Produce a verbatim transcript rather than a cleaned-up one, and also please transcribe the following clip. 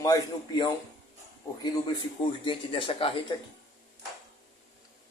Mais no peão, porque lubrificou os dentes dessa carreta aqui.